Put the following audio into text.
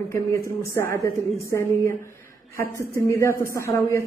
كمية المساعدات الإنسانية، حتى التلميذات الصحراويات.